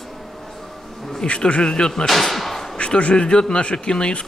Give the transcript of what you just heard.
И что же ждет наше киноискусство?